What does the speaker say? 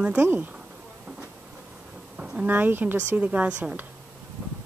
The dinghy. And now you can just see the guy's head.